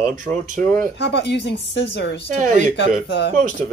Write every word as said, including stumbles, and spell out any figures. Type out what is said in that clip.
Cilantro to it. How about using scissors to Yeah, you break up could. the... Most of